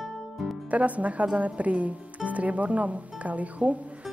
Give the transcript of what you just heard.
Teraz sa nachádzame pri striebornom kalichu.